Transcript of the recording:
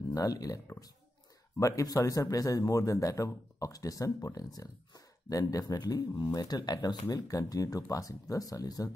Null electrodes. But if solution pressure is more than that of oxidation potential, then definitely metal atoms will continue to pass into the solution.